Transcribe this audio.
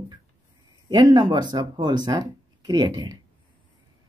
N numbers of holes are created.